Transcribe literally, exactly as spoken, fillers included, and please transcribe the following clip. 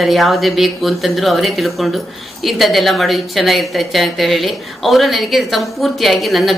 ಯಾವುದೇ ಬೇಕು ಅಂತಂದ್ರು ಅವರೇ ತಿಳ್ಕೊಂಡು ಇಂಥದ್ದೆಲ್ಲ ಮಾಡು, ಇದು ಚೆನ್ನಾಗಿರುತ್ತೆ ಚೆನ್ನಾಗಿರುತ್ತೆ ಹೇಳಿ ಅವರು ನನಗೆ ಸಂಪೂರ್ತಿಯಾಗಿ ನನ್ನ.